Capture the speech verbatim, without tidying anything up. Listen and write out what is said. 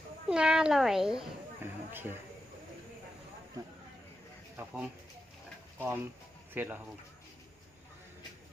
น่าอร่อย อ่าโอเค ครับผม ออมเสร็จแล้วครับผม